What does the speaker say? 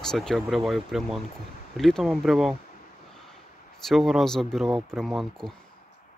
Кстати, обриваю приманку. Літом обривав. Цього разу обірвав приманку.